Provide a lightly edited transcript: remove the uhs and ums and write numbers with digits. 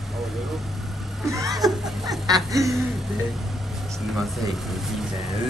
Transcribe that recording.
Şimdi masaya ekmek yiyeceğiz.